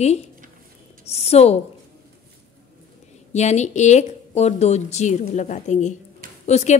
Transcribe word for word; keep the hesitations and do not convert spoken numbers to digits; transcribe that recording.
सौ, यानी एक और दो जीरो लगा देंगे। उसके।